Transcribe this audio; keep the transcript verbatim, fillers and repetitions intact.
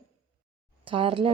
കാറിൽ.